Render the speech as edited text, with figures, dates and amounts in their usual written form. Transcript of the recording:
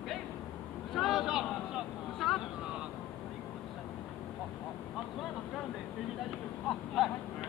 その後使うんで、大丈夫です。はい。